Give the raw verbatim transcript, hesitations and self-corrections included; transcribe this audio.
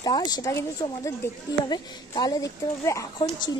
সেটা কিন্তু তোমাদের দেখতেই হবে, তাহলে দেখতে পাবে এখন।